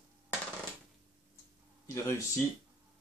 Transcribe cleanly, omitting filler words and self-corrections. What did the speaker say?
Il réussit.